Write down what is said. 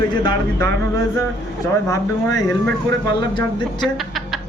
যে দাঁড়ানো রয়েছে, সবাই ভাববে মনে হয় হেলমেট পরে পার্লার ঝাড় দিচ্ছে।